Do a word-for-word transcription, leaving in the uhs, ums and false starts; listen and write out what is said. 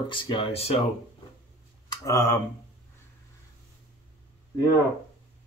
Guys. So, um, yeah.